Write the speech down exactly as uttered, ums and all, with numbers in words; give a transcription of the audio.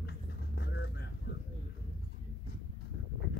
Let her at bat, Mark.